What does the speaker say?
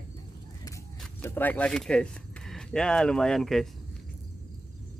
Strike lagi guys. Ya lumayan guys.